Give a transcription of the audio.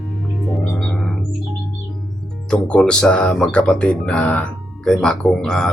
Kung tungkol sa magkapatid na kay Makong.